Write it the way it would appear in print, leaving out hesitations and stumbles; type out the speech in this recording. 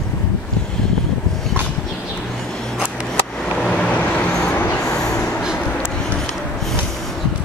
(no speech)